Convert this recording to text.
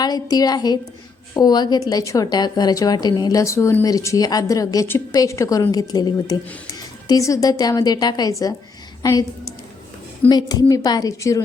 काळे तीळ आहेत, ओवा घेतला आहे छोट्या आकाराच्या वाटीने, लसूण, मिरची, अद्रक याची पेस्ट करून घेतलेली होती, तीसुद्धा त्यामध्ये टाकायचं. आणि मेथी मी बारीक चिरून.